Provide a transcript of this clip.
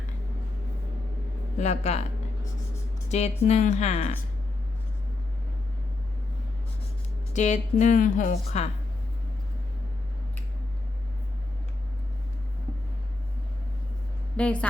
แล้วก็ 715 716 ค่ะ เลข